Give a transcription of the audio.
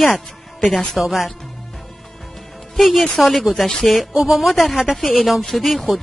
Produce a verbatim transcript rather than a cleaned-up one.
به دست آورد. طی سال گذشته اوباما در هدف اعلام شده خود.